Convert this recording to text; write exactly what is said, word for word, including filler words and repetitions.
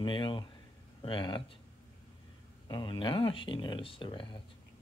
Male rat. Oh, now she noticed the rat.